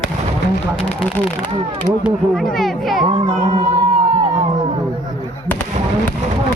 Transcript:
অনেক গাছে দেখুন, ওই দেখুন, বম লাগানো হয়েছে।